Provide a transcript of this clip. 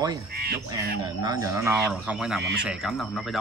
Đút ăn rồi nó giờ nó no rồi, không phải nào mà nó xè cánh đâu, nó phải đói.